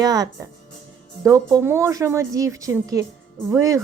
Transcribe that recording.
Допоможемо дівчинки.